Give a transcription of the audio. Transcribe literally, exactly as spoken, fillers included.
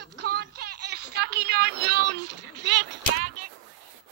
Content is sucking on your own dick, faggot.